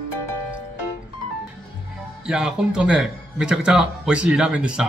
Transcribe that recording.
いやー、ほんとね、めちゃくちゃ美味しいラーメンでした。